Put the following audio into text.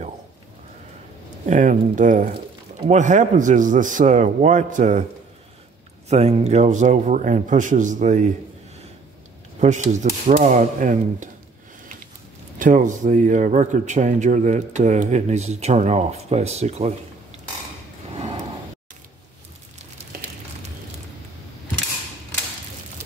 And what happens is this white thing goes over and pushes this rod and tells the record changer that it needs to turn off, basically.